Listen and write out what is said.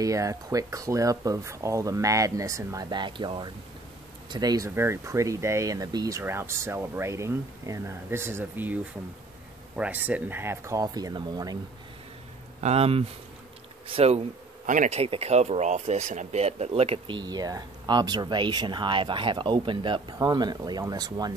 A quick clip of all the madness in my backyard. Today's a very pretty day and the bees are out celebrating, and this is a view from where I sit and have coffee in the morning. So I'm going to take the cover off this in a bit, but look at the observation hive I have opened up permanently on this one.